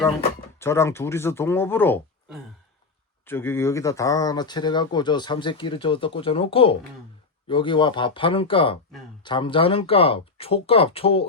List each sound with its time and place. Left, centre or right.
0.6 s speech: centre